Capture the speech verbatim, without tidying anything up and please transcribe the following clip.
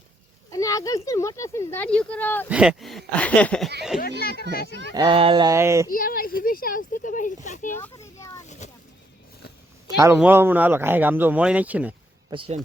અને આગળ છે મોટા છે દાડીઓ કરો. એલા એ. ઈ અમારી શુભેચ્છા આવશે તમારી પાસે. હાલો, મોળો મોળો, હાલો, કાંઈ આમ જો મોળી નાખીએ ને પછી.